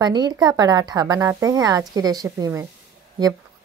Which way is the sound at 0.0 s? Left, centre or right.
Centre.